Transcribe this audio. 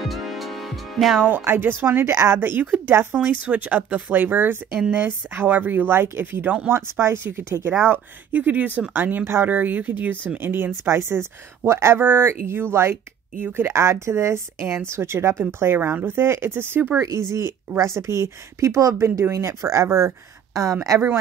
Now, I just wanted to add that you could definitely switch up the flavors in this however you like. If you don't want spice, you could take it out. You could use some onion powder. You could use some Indian spices. Whatever you like, you could add to this and switch it up and play around with it. It's a super easy recipe. People have been doing it forever. Everyone